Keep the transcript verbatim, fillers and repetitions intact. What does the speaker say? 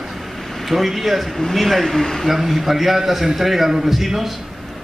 Que hoy día se culmina y la municipalidad hace entrega a los vecinos.